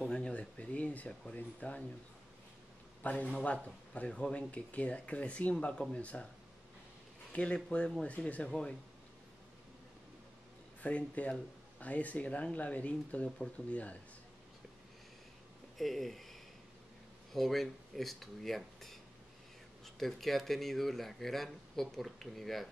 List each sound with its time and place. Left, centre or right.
0.0 s a sound: centre
1.3 s speech: left
3.0 s speech: left
7.3 s speech: centre
10.8 s speech: left
15.8 s speech: centre